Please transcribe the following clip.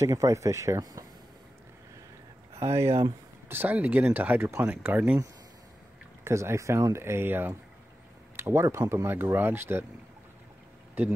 Chickenfryedfish here. I decided to get into hydroponic gardening because I found a water pump in my garage that didn't